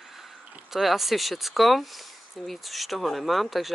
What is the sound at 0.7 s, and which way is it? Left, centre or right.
Speech, centre.